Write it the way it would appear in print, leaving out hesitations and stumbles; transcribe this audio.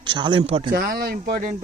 చాలా ఇంపార్టెంట్. చాలా ఇంపార్టెంట్.